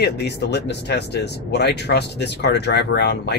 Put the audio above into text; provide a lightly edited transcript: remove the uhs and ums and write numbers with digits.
At least the litmus test is, would I trust this car to drive around my